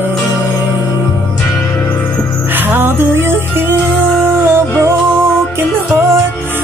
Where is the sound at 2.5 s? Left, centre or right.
Right.